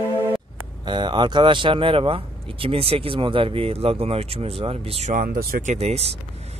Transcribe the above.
Arkadaşlar merhaba. 2008 model bir Laguna 3'ümüz var. Biz şu anda Söke'deyiz.